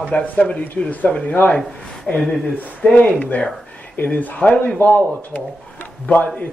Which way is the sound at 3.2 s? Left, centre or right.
Left.